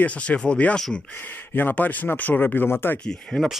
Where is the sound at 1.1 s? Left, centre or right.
Left.